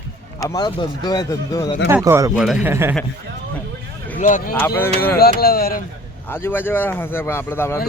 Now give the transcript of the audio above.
અમારો ધંધો હે, ધંધો, તને શું ખબર પડે? આપણે તો મિત્રો આજુબાજુ વાળા હશે, પણ આપણે તો આપણા.